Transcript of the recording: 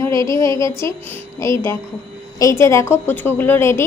Ready হয়ে গেছি। এই দেখো, এই যে দেখো পুচকুগুলো রেডি।